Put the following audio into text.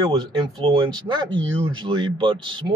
Was influenced, not hugely, but small.